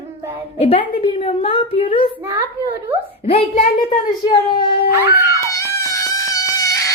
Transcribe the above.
Ben de. Ben de bilmiyorum, ne yapıyoruz? Ne yapıyoruz? Renklerle tanışıyoruz.